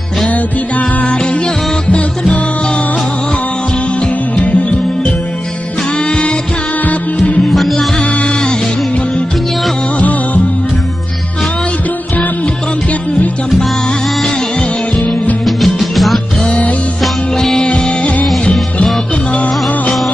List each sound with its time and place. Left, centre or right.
0.3 s music: left
9.9 s music of bollywood: left
15.4 s music: centre
16.4 s music: left
17.0 s music: centre
17.6 s music: left